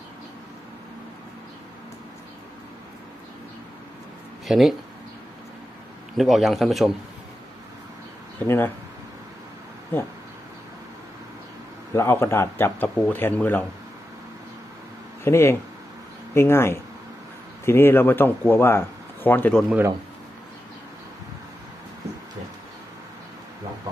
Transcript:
แค่นี้ นึกออกยังท่านผู้ชม แค่นี้นะ เนี่ย เราเอากระดาษจับตะปูแทนมือเรา แค่นี้เอง ง่ายๆ ทีนี้เราไม่ต้องกลัวว่าค้อนจะโดนมือเรา เนี่ย ลองต่อ